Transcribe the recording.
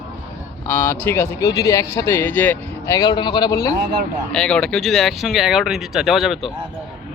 ঠিক আছে। কেউ যদি একসাথে এই যে 11টা না করা বললেন? 11টা। 11টা, কেউ যদি একসঙ্গে 11টা নিতে চায় দেওয়া যাবে তো? হ্যাঁ, দেওয়া যাবে।